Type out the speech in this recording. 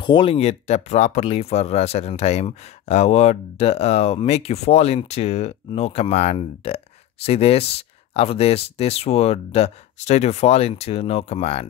Holding it properly for a certain time would make you fall into no command. See this? After this, this would straight away fall into no command.